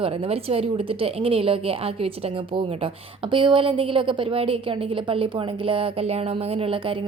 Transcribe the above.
പറയുന്നത്. വലിച്ചു വാരി ഉടുത്തിട്ട് എങ്ങനെയെങ്കിലുമൊക്കെ ആക്കി വെച്ചിട്ട് അങ്ങ് പോകും കേട്ടോ. അപ്പോൾ ഇതുപോലെ എന്തെങ്കിലുമൊക്കെ പരിപാടിയൊക്കെ ഉണ്ടെങ്കിൽ, പള്ളിയിൽ പോകണമെങ്കിൽ, കല്യാണം അങ്ങനെയുള്ള കാര്യങ്ങൾ.